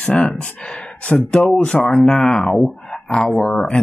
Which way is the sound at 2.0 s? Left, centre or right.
Centre.